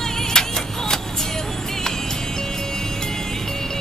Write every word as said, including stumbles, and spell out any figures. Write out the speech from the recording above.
苦情你。